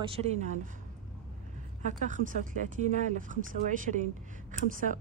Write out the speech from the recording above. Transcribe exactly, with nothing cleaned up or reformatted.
وعشرين ألف، هكا خمسة وثلاثين ألف، خمسة وعشرين، خمسة.